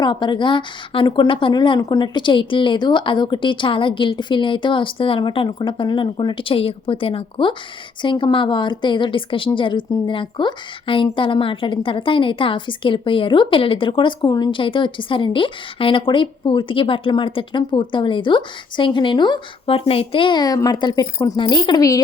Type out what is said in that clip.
ప్రాపర్గా అనుకున్న పనులు అనుకున్నట్టు చేయట్లేదు. అదొకటి చాలా గిల్ట్ ఫీల్ అయితే వస్తుంది అనమాట, అనుకున్న పనులు అనుకున్నట్టు చేయకపోతే నాకు. సో ఇంకా మా వారితో ఏదో డిస్కషన్ జరుగుతుంది నాకు. ఆయనతో అలా మాట్లాడిన తర్వాత ఆయన అయితే ఆఫీస్కి వెళ్ళిపోయారు. పిల్లలిద్దరు కూడా స్కూల్ నుంచి అయితే వచ్చేసారండి. ఆయన కూడా పూర్తిగా బట్టలు మడతెట్టడం పూర్తి అవ్వలేదు. సో ఇంకా నేను వాటిని అయితే మడతలు పెట్టుకుంటున్నాను. ఇక్కడ వీడియో.